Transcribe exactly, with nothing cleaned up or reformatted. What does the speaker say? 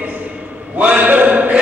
ولو.